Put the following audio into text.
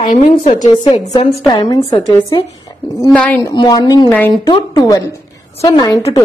Timings వచ్చేసి, exams timings వచ్చేసి morning 9 to 12. So 9 to 12.